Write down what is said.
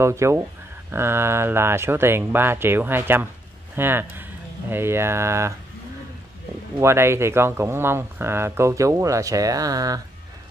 Cô chú là số tiền 3.200.000 ha. Thì qua đây thì con cũng mong cô chú là sẽ.